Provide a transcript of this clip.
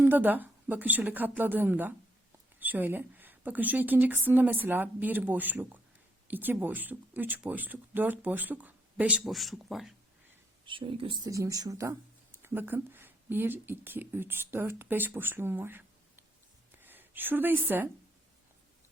Da bakın şöyle katladığımda şöyle bakın şu ikinci kısımda mesela bir boşluk, iki boşluk, üç boşluk, dört boşluk, beş boşluk var. Şöyle göstereyim şurada. Bakın 1, 2, 3, 4, 5 boşluğum var. Şurada ise